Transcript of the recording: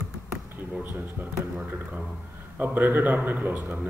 Keyboard change करके inverted comma. अब bracket आपने क्लोज करना।